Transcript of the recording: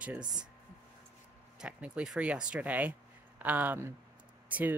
Is technically for yesterday, to